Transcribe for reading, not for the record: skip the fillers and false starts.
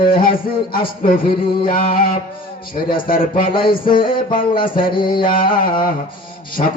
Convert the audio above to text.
হাসি আসলো ফিরিয়া, স্বৈরাচার পালাইছে বাংলা সারিয়া।